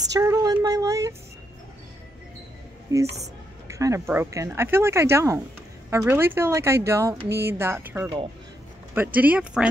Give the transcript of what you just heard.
Turtle in my life? He's kind of broken. I feel like I don't. I really feel like I don't need that turtle. But did he have friends?